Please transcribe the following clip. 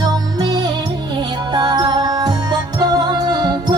จงเมตตา ปกป้อง